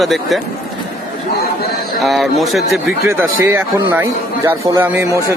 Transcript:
দেখতে। আর মোষের যে বিক্রেতা সে এখন নাই, যার ফলে আমি মোষের।